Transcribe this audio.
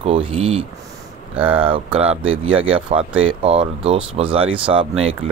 को ही करार दे दिया गया फ़ातेह। और दोस्त मज़ारी साहब ने एक।